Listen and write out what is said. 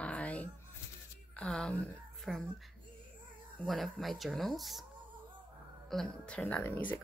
From one of my journals. Let me turn down the music.